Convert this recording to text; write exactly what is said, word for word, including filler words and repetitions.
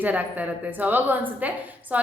ಬೇಜಾರಾಗ್ತಾ ಇರುತ್ತೆ. ಸೊ ಅವಾಗೂ ಅನ್ಸುತ್ತೆ. ಸೊ.